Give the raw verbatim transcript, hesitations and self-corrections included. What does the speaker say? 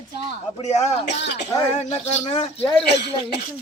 அப்படியா? ஆ, என்ன காரணம்? பேர் வைக்கல, இன்சியல்.